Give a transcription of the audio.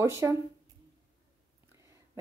Roxa.